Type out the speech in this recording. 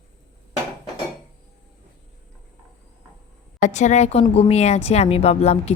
বাচ্চারা এখন ঘুমিয়ে আছে, আমি ভাবলাম।